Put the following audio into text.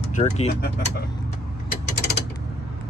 Jerky.